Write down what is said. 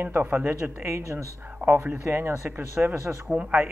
Of alleged agents of Lithuanian secret services whom I